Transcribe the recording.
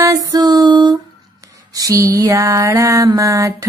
આંસુ. શિયાળામાં.